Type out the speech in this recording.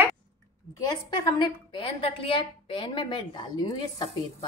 Gas पर हमने pan रख लिया है। पैन में मैं डाल रही हूँ ये सफ़ेद।